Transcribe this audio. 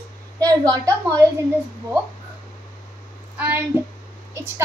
There are a lot of models in this book, and it's